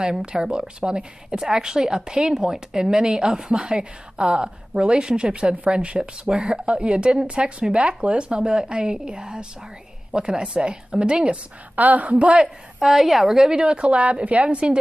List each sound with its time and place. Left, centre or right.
0.0 s speech: centre
11.7 s a woman's voice: right
12.8 s a woman's voice: centre; by 14.8 s right